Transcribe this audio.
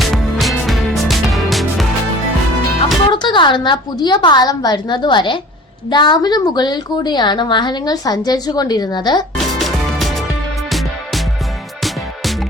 അപ്പുറത്ത് കാണുന്ന പുതിയ പാലം വരുന്നത് വരെ ഡാമിന് മുകളിൽ കൂടിയാണ് വാഹനങ്ങൾ സഞ്ചരിച്ചു കൊണ്ടിരുന്നത്.